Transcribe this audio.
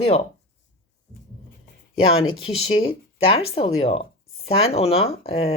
Yani kişi ders alıyor. Sen ona